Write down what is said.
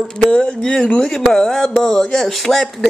Doug. Yeah, look at my eyeball. I got slapped in the